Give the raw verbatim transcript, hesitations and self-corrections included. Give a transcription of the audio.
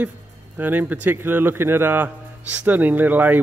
And in particular looking at our stunning little A.